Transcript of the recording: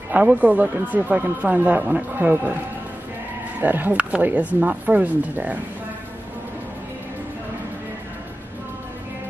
I will go look and see if I can find that one at Kroger. That hopefully is not frozen to death.